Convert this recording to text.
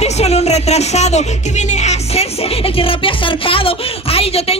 Es solo un retrasado que viene a hacerse el que rapea zarpado. Ay, yo tengo.